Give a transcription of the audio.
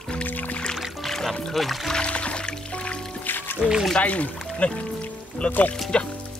តាមឃើញអូដៃនេះលើគោកចា។